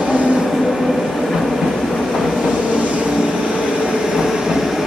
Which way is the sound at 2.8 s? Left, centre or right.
Right.